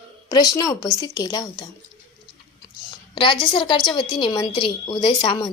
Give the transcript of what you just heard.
प्रश्न उपस्थित केला होता. राज्य सरकारच्या वतीने मंत्री उदय सामंत.